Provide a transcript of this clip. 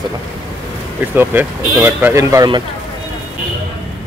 না, it's okay, এরকম একটা এনভায়রনমেন্ট।